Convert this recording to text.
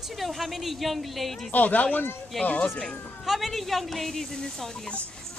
To know how many young ladies. Oh, that one? Yeah, you just wait. How many young ladies in this audience?